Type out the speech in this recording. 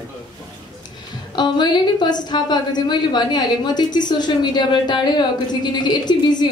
मैले नि पछि थाहा पाएको थिएँ। मैले भनिहालेँ, म त्यति सोसियल मिडियाबाट टाढै रहेको थिएँ किनकि यति बिजी।